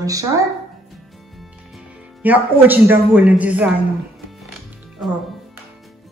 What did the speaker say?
Большая. Я очень довольна дизайном.